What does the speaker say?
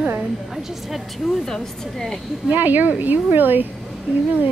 Good. I just had two of those today. Yeah, you really.